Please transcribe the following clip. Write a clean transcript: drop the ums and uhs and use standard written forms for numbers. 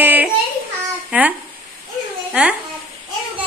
Hah? Hah?